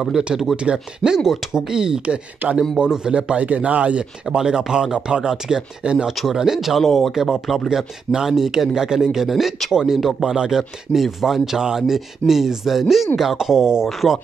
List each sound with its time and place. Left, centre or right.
0.1 s speech: right
2.4 s speech: right
2.9 s speech: right
4.4 s speech: centre
6.8 s speech: centre
9.3 s speech: centre
10.3 s speech: centre
10.9 s speech: centre